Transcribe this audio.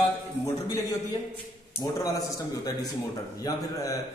Motor भी लगी होती है, मोटर वाला सिस्टम भी होता है, डीसी मोटर, या फिर।